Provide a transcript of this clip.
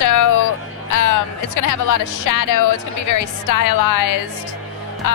Show. It's going to have a lot of shadow. It's going to be very stylized.